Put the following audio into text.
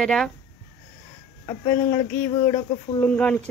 വരാം. അപ്പം നിങ്ങൾക്ക് ഈ വീടൊക്കെ ഫുള്ളും കാണിച്ചു.